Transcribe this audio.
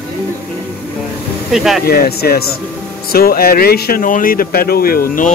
Yes, yes. So aeration only the paddle wheel, no.